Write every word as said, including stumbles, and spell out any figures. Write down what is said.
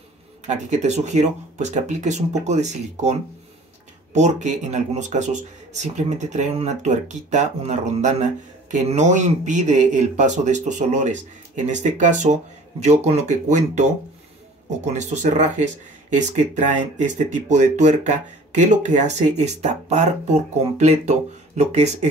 Aquí que te sugiero, pues que apliques un poco de silicón, porque en algunos casos simplemente traen una tuerquita, una rondana que no impide el paso de estos olores. En este caso, yo con lo que cuento o con estos herrajes es que traen este tipo de tuerca que lo que hace es tapar por completo lo que es